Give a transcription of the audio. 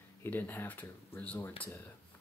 He didn't have to resort to